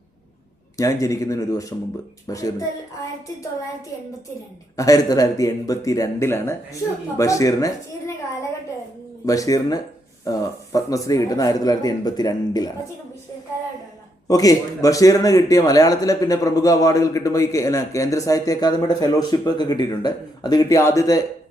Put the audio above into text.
ഞാൻ ജനിക്കുന്നതിന് ഒരു വർഷം മുമ്പ് ബഷീറിന്. 1982. 1982-ലാണ് ബഷീറിന് ബഷീറിന്റെ കാലഘട്ടമായിരുന്നു. ബഷീറിന് പത്മശ്രീ കിട്ടുന്ന 1982-ലാണ്. ബഷീർ കാലഘട്ടമല്ല. ഓക്കെ, ബഷീറിന് കിട്ടിയ മലയാളത്തിലെ പിന്നെ പ്രമുഖ അവാർഡുകൾ കിട്ടുമ്പോൾ ഈ കേന്ദ്ര സാഹിത്യ അക്കാദമിയുടെ ഫെലോഷിപ്പ് ഒക്കെ കിട്ടിയിട്ടുണ്ട്. അത് കിട്ടിയ ആദ്യത്തെ